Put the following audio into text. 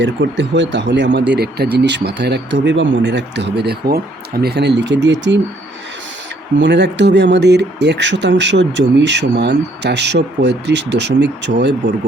বের করতে হয় তাহলে আমাদের একটা জিনিস মাথায় রাখতে হবে বা মনে রাখতে হবে। দেখো আমি এখানে লিখে দিয়েছি, মনে রাখতে হবে আমাদের 1% জমি সমান 435.6 বর্গ।